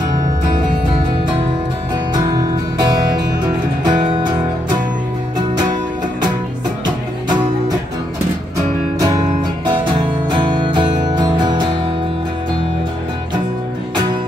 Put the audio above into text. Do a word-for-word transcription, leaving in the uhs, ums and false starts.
(no speech)